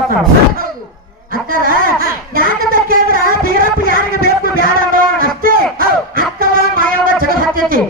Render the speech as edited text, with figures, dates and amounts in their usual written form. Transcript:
ಅಕ್ಕರ ಯಾಕಂತ ಕೇಳಿದ್ರ ಬೀರಪ್ಪ ಯಾರಿಗೆ ಬೇಕು ಬ್ಯಾಡ ಅನ್ನೋ ಅಷ್ಟೇ. ಅಕ್ಕವ ಮಾಯವ ಜಗಳ ಹತ್ತೈತಿ.